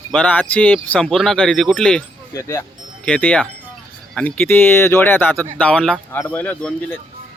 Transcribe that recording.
बरं, आजची संपूर्ण खरेदी कुठली? खेतिया. आणि किती जोड्या आहेत आता दावणला? आठ बैल, दोन दिले.